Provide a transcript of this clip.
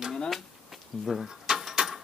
Да.